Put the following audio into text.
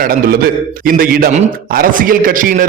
நடந்துள்ளது. இந்த இடம் அரசியல் கட்சியினர்.